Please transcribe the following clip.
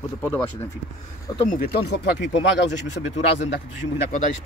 Podoba się ten film. No to mówię, ten chłopak mi pomagał, żeśmy sobie tu razem, tak to się mówi, nakładali.